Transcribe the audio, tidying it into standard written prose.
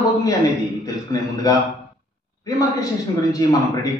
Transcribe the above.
పోతుంది అనేది తెలుసుకునే ముందుగా pre market session గురించి మనం ప్రెడిక్ట్.